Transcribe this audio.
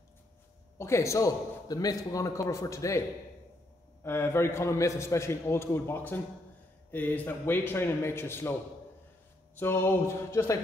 Okay, so the myth we're going to cover for today, a very common myth, especially in old school boxing, is that weight training makes you slow. So just like